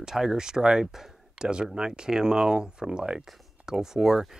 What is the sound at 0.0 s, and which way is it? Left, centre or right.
Speech, centre.